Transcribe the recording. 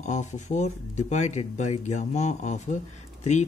Of 4 divided by gamma of 3.